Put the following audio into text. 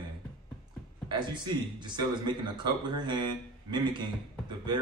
As you see, Jiselle is making a cup with her hand, mimicking the